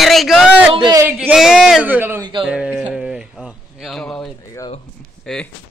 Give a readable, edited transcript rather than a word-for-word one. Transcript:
Very good! Tubig! Yes! Ikaw, ikaw, ikaw. Eh, oh. Ikaw, ikaw. Eh.